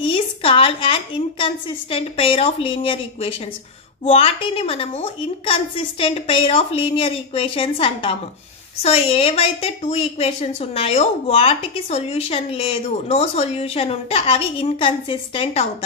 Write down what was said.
Is called an inconsistent pair of linear equations. వాటిని మనము inconsistent pair of linear equations అంటాము. So ఏవైతే two equations ఉన్నాయో వాటికి సొల్యూషన్ లేదు, నో సొల్యూషన్ ఉంటే అవి ఇన్కన్సిస్టెంట్ అవుతాయి.